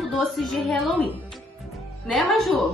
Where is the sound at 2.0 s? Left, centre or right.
Centre.